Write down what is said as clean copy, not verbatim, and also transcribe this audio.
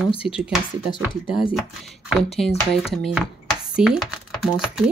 Citric acid, that's what it does. It contains vitamin C mostly.